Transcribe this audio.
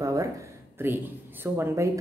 Power 3. So 1 by